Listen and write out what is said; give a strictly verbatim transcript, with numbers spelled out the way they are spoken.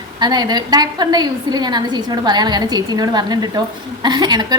അതായത് ഡയപ്പറിന്റെ യൂസിൽ ഞാൻ അന്ന് ചേച്ചിയോട് പറയാണ്, കാരണം ചേച്ചിനോട് പറഞ്ഞിട്ടുണ്ട് കേട്ടോ, എനക്കൊരു.